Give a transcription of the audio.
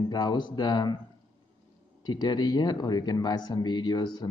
Browse the tutorial or you can watch some videos from.